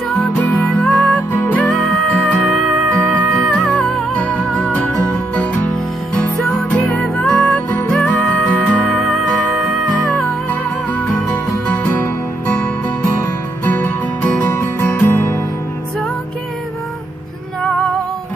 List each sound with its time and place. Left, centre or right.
0.6 s music: centre
1.9 s music: centre
10.1 s music: left